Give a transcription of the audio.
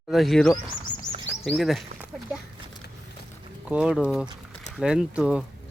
ಅದು ಹೀರೋ ಹೆಂಗಿದೆ? ಕೋಡು ಲೆಂತು.